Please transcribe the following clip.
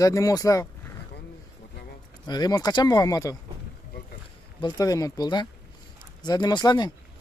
Задний мост lar. Remont qachon bo'lgan motor? Bultur. Bultur remont bo'ldi. Задний мост larning?